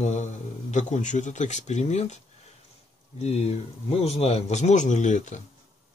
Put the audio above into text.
Докончу этот эксперимент, и мы узнаем, возможно ли это.